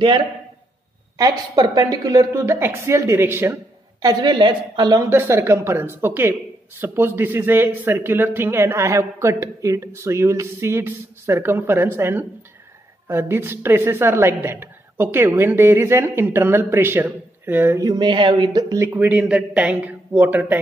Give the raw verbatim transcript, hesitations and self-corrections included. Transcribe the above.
They are acts perpendicular to the axial direction as well as along the circumference. Okay, suppose this is a circular thing and I have cut it, so you will see its circumference, and uh, these traces are like that. Okay, when there is an internal pressure, uh, you may have liquid in the tank, water tank.